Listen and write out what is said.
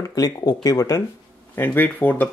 Click OK button and wait for the